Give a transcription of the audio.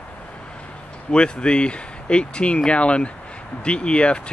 With the 18-gallon DEF